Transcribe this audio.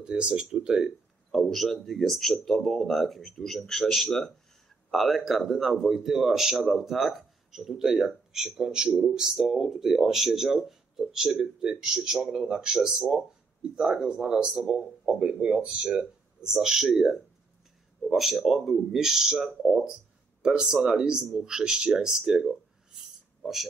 Ty jesteś tutaj, a urzędnik jest przed tobą na jakimś dużym krześle, ale kardynał Wojtyła siadał tak, że tutaj jak się kończył róg stołu, tutaj on siedział, to ciebie tutaj przyciągnął na krzesło i tak rozmawiał z tobą, obejmując cię za szyję. Bo właśnie on był mistrzem od personalizmu chrześcijańskiego. Właśnie.